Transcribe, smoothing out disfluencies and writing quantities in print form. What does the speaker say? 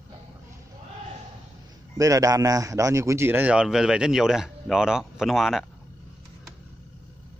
Đây là đàn đó, như quý anh chị đấy, về rất nhiều đây. Đó đó, phấn hoa đấy.